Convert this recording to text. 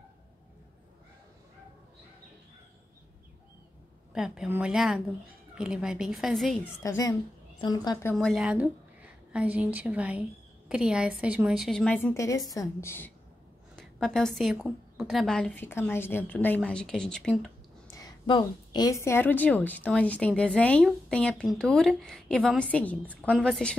Papel molhado, ele vai bem fazer isso, tá vendo? Então, no papel molhado, a gente vai criar essas manchas mais interessantes. Papel seco, o trabalho fica mais dentro da imagem que a gente pintou. Bom, esse era o de hoje. Então, a gente tem desenho, tem a pintura e vamos seguindo. Quando vocês